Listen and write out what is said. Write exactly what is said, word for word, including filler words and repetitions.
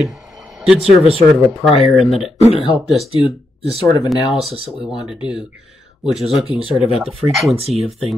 Did serve as sort of a prior in that it helped us do the sort of analysis that we wanted to do, which was looking sort of at the frequency of things.